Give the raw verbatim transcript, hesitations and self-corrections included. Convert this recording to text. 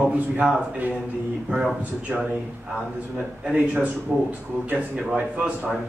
Problems we have in the perioperative journey, and there's an N H S report called Getting It Right First Time.